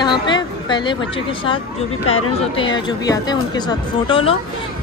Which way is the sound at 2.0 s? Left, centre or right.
Left.